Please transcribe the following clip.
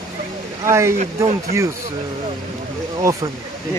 I don't use often.